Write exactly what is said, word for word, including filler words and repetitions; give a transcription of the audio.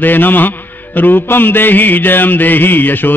नमः। रूपं देहि जयं देहि यशो।